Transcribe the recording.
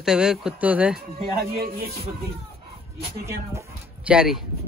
हुए कुत्तों से। यार ये चिपक गई, इससे क्या नाम है? चेरी।